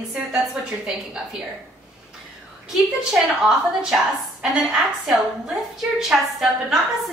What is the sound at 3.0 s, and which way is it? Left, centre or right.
A woman's voice, centre.